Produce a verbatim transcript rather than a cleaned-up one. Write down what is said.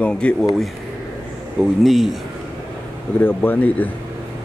Gonna get what we what we need. Look at that, boy. I need to.